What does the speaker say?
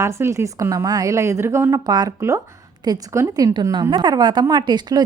Parcel తీసుకున్నామా, ఇలా ఎదురుగా ఉన్న పార్కులో తెచ్చుకొని తింటున్నాము. తర్వాత మా టెస్టులు.